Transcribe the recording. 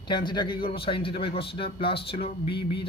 Tan থিটাকে কী করবো? Sine theta by cos theta. Plus ছিল B B.